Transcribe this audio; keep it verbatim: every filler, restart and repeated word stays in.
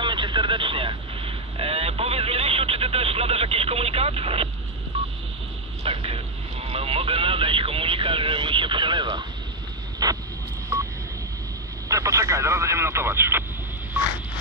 Cię serdecznie. E, powiedz mi, Rysiu, czy ty też nadasz jakiś komunikat? Tak, m- mogę nadać komunikat, że mi się przelewa. Poczekaj, zaraz będziemy notować.